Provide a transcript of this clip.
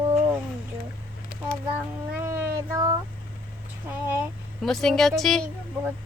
공주 사랑해도 못생겼지?